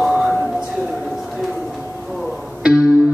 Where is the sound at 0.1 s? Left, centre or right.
Centre.